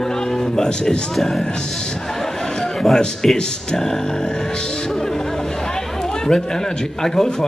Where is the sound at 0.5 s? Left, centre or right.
Left.